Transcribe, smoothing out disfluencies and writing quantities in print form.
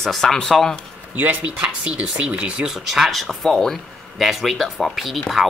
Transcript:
It's a Samsung USB Type-C to C, which is used to charge a phone that's rated for PD power.